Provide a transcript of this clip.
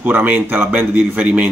Sicuramente la band di riferimento.